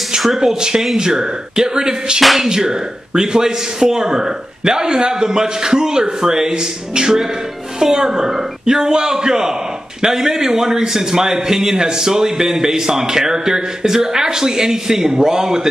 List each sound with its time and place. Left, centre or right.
0.4 s a man's voice: centre
2.2 s speech: centre
2.5 s a man's voice: centre